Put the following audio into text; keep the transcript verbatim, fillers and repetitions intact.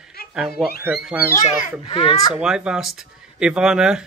and what her plans are from here. So I've asked Ivana.